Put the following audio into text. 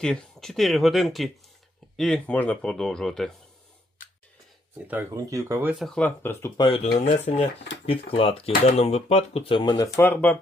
4 годинки, і можна продовжувати. І так, ґрунтівка висохла, приступаю до нанесення підкладки. В даному випадку це в мене фарба.